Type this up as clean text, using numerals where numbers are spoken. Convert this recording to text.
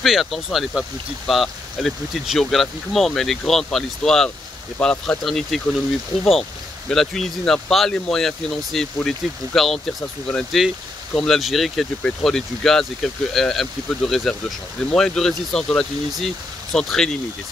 Attention, elle n'est pas petite, elle est petite géographiquement, mais elle est grande par l'histoire et par la fraternité que nous lui prouvons. Mais la Tunisie n'a pas les moyens financiers et politiques pour garantir sa souveraineté, comme l'Algérie qui a du pétrole et du gaz et un petit peu de réserve de change. Les moyens de résistance de la Tunisie sont très limités.